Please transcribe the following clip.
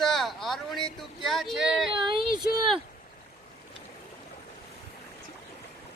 આરુણી, તું ક્યાં છે? અહીં છું.